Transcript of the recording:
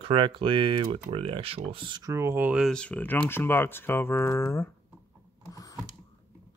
correctly with where the actual screw hole is for the junction box cover.